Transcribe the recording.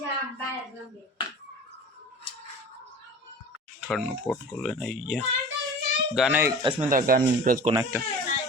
ખડનું પોટકો લઈને આવી ગયા. ગાને અસ્મિતા, ગાન રજકો નાખતા.